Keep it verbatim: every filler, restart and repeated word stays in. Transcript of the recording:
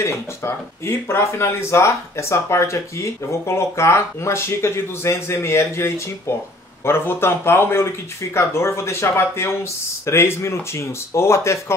Tá? E para finalizar essa parte aqui, eu vou colocar uma xícara de duzentos mililitros de leite em pó. Agora eu vou tampar o meu liquidificador, vou deixar bater uns três minutinhos, ou até ficar